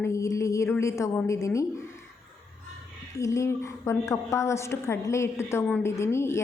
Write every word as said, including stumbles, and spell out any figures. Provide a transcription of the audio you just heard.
ಇಲ್ಲಿ ಈರುಳ್ಳಿ ತೊಗೊಂಡಿದ್ದೀನಿ. ಇಲ್ಲಿ ಒಂದು ಕಪ್ಪಾಗಷ್ಟು ಕಡಲೆ ಹಿಟ್ಟು ತೊಗೊಂಡಿದ್ದೀನಿ.